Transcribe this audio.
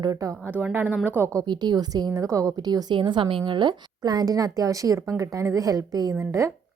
കേട്ടോ. അതുകൊണ്ടാണ് നമ്മൾ cocopeat use ചെയ്യുന്നത്. കോക്കോപീറ്റ് യൂസ് ചെയ്യുന്ന സമയങ്ങളിൽ പ്ലാന്റിന് അത്യാവശ്യം ഈർപ്പം കിട്ടാൻ ഇത് ഹെൽപ്പ് ചെയ്യുന്നുണ്ട്.